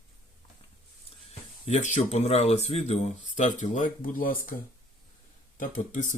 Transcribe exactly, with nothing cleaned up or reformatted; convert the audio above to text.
Якщо понравилось відео, ставте лайк, будь ласка, та підписуйтесь.